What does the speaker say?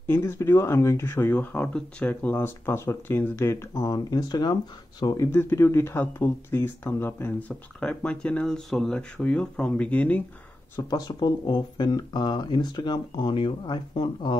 In this video, I'm going to show you how to check last password change date on Instagram. So if this video did helpful, please thumbs up and subscribe my channel. So let's show you from beginning. So first of all, open Instagram on your iPhone.